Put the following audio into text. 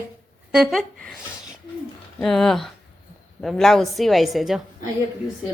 હા, બ્લાઉઝ સિવાય છે જો. આ એક દિવસે.